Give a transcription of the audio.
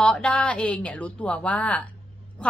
ราะด้าเองเนี่ยรู้ตัวว่า